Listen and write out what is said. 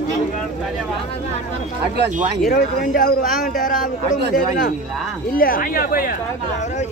Advance வாங்கி 22 அவர் வாங்கிட்டாரா? அவர் கொடுக்க முடியாதுன்னா இல்லை.